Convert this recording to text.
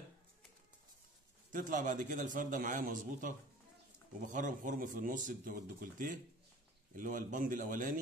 تطلع بعد كده الفرده معايا مظبوطة، وبخرم خرم في النص الديكولتيه اللي هو البند الأولاني.